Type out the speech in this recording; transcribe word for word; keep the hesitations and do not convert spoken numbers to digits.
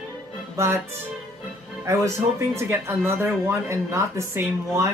But I was hoping to get another one and not the same one.